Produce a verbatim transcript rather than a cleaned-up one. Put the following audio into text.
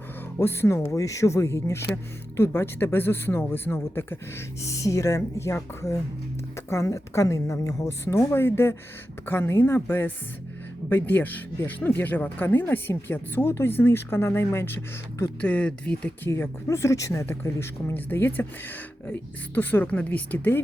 Основою, що вигідніше. Тут, бачите, без основи, знову таке сіре, як е, ткан, тканинна в нього основа йде. Тканина без бе- беж, беж, ну, бежева тканина, сім п'ятсот, ось знижка на найменше. Тут е, дві такі, як, ну, зручне таке ліжко, мені здається. Е, сто сорок на двісті дев'ять.